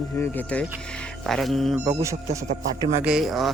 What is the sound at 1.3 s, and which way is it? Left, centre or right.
Speech, centre.